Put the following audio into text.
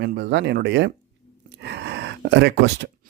என்பதுதான் என்னுடைய ரெக்வஸ்ட்.